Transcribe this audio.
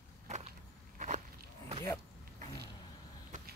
Yep.